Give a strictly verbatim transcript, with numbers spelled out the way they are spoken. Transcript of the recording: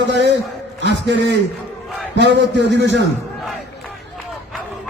আজকের এই পরবর্তী অধিবেশন।